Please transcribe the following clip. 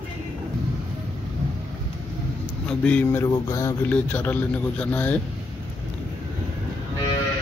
अभी मेरे को गायों के लिए चारा लेने को जाना है।